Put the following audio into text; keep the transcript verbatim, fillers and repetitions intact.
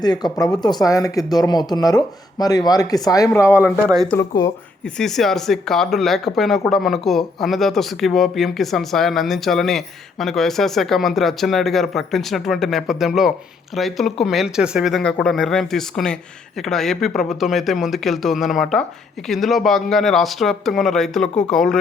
ఈ యొక్క ప్రభుత్వ సాయానికి దూరం అవుతున్నారు. మరి వారికి సాయం రావాలంటే రైతులకు ఈ సిసిఆర్సి కార్డు లేకపోయినా కూడా మనకు అన్నదాత సుఖీభవ, పిఎం కిసాన్ సాయాన్ని అందించాలని మనకు వ్యవసాయ శాఖ మంత్రి అచ్చెన్నాయుడు గారు ప్రకటించినటువంటి నేపథ్యంలో రైతులకు మేలు చేసే విధంగా కూడా నిర్ణయం తీసుకుని ఇక్కడ ఏపీ ప్రభుత్వం అయితే ముందుకెళ్తూ ఉందన్నమాట. ఇక ఇందులో భాగంగానే రాష్ట్ర వ్యాప్తంగా ఉన్న రైతులకు కౌలు.